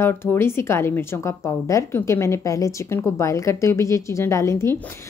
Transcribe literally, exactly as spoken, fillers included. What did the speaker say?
और थोड़ी सी काली मिर्चों का पाउडर, क्योंकि मैंने पहले चिकन को बॉयल करते हुए भी ये चीज़ें डाली थी।